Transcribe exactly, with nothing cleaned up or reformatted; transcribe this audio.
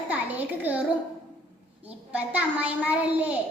തലേക്ക് കേറും. ഇപ്പത്തെ അമ്മായിമാരല്ലേ.